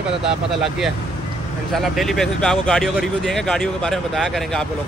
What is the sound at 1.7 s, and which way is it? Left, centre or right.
Speech, centre.